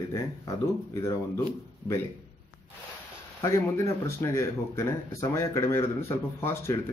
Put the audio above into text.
ಇದೆ. ಅದು ಇದರ ಒಂದು ಬೆಲೆ. ಹಾಗೆ ಮುಂದಿನ ಪ್ರಶ್ನೆಗೆ ಹೋಗ್ತೇನೆ. ಸಮಯ ಕಡಿಮೆ ಇರೋದ್ರಿಂದ ಸ್ವಲ್ಪ ಫಾಸ್ಟ್ ಹೇಳ್ತೀನಿ.